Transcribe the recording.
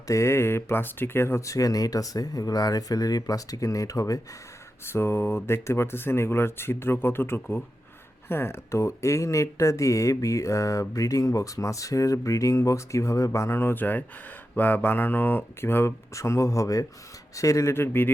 তে প্লাস্টিকের হচ্ছে নেট আছে, এগুলো RFL এরই প্লাস্টিকের নেট হবে। সো দেখতে পারতেছেন এগুলার ছিদ্র কতটুকু। হ্যাঁ, তো এই নেটটা দিয়ে ব্রিডিং বক্স, মাছের ব্রিডিং বক্স কিভাবে বানানো যায় বা বানানো কিভাবে সম্ভব হবে সেই রিলেটেড ভিডিও।